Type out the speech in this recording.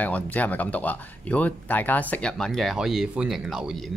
我唔知係咪咁讀啊。如果大家識日文嘅，可以歡迎留言。